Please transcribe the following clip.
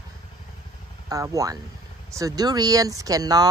one. So durians cannot.